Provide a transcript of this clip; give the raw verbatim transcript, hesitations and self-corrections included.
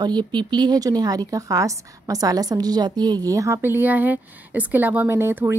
और ये पीपली है जो निहारी का ख़ास मसाला समझी जाती है, ये यहाँ पे लिया है। इसके अलावा मैंने थोड़ी।